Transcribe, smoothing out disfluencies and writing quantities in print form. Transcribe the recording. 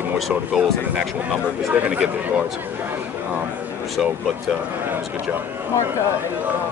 More so the goals than an actual number, because they're going to get their yards. But it was a good job. Mark,